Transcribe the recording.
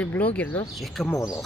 Блогер, да? Иккэ молох.